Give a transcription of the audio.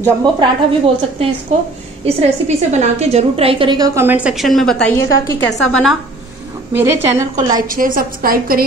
Jumbo paratha भी बोल सकते हैं इसको। इस रेसिपी से बना के जरूर ट्राई करिएगा, कमेंट सेक्शन में बताइएगा कि कैसा बना। मेरे चैनल को like share subscribe करिए।